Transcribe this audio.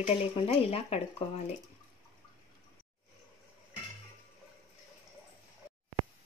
లేకుండా ఇలా కడుక్కోవాలి.